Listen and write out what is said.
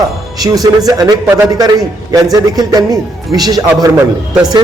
शिवसेनेचे अनेक पदाधिकारी यांचे देखील त्यांनी विशेष आभार मानले. तसेच.